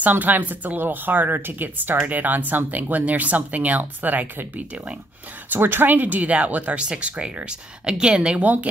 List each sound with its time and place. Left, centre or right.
0.0 s speech: right